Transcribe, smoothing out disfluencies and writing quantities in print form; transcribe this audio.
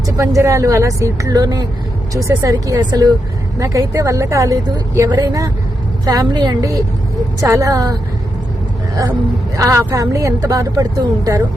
పంజరాలు అలా సీట్లలోనే చూసేసరికి అసలు నాకైతే వల్ల కాలేదు. ఎవరైనా ఫ్యామిలీ అండి, చాలా ఆ ఫ్యామిలీ ఎంత బాధపడుతూ ఉంటారు.